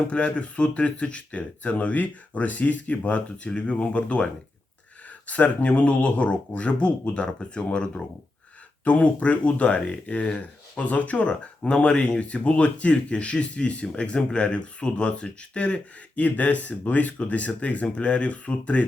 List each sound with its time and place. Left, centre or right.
0.1 s speech: left
11.6 s speech: centre